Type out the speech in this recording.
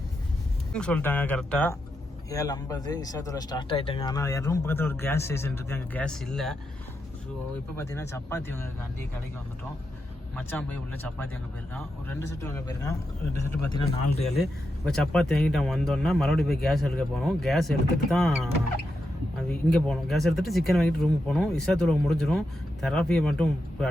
சொல்லிட்டாங்க கரெக்டாக 7:50 இஷாத்துல ஸ்டார்ட் ஆகிட்டாங்க. ஆனால் என் ரூம் பக்கத்தில் ஒரு கேஸ் ஸ்டேஷன் இருக்குது, அங்கே கேஸ் இல்லை. ஸோ இப்போ பார்த்தீங்கன்னா சப்பாத்தி வாங்கக்காண்டி கடைக்கு வந்துட்டோம். மச்சான் போய் உள்ள சப்பாத்தி அங்கே போயிருக்கான். ஒரு 2 செட்டு வாங்க போயிருக்கான். 2 செட்டு பார்த்தீங்கன்னா 4 ரியாலு. இப்போ சப்பாத்தி வாங்கிட்டு அவன் வந்தோன்னா மறுபடியும் போய் கேஸ் எடுக்க போகணும். கேஸ் எடுத்துகிட்டு தான் அது இங்கே போகணும். கேஸ் எடுத்துகிட்டு சிக்கன் வாங்கிட்டு ரூமுக்கு போகணும். இஷா தொழுகை முடிஞ்சிடும். தெராப்பியை மட்டும்.